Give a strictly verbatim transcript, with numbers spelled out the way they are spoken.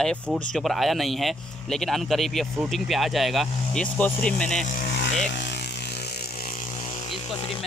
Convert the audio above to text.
है, फ्रूट इसके ऊपर आया नहीं है, लेकिन अनकरीब ये फ्रूटिंग पे आ जाएगा। इसको सिर्फ मैंने एक इसको सिर्फ।